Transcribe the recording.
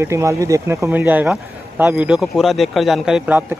माल भी देखने को मिल जाएगा। तो आप वीडियो को पूरा देखकर जानकारी प्राप्त।